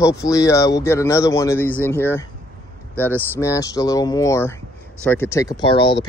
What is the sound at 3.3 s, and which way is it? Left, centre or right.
Speech, centre.